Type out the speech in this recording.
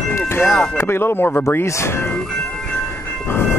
Yeah. Could be a little more of a breeze.